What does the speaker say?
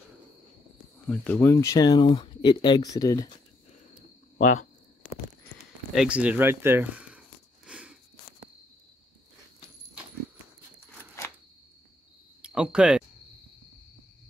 With the wound channel, it exited. Wow. Exited right there. Okay.